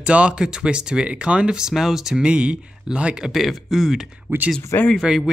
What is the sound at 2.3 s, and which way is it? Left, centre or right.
Speech, right.